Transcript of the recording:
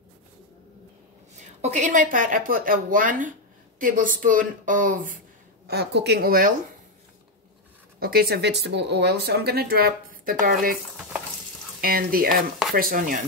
Okay, in my pot, I put a 1 tablespoon of cooking oil. Okay, it's a vegetable oil. So I'm gonna drop the garlic and the fresh onion.